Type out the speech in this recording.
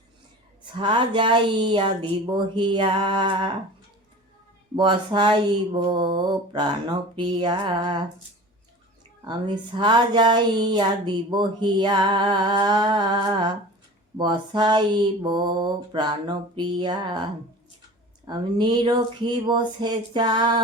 সাজাইয়া দিব হিয়া, বসাইব প্রাণপ্রিয়া। আমি সাজাইয়া দিব হিয়া, বসাইব প্রাণপ্রিয়া। আমি নিরখিব সে।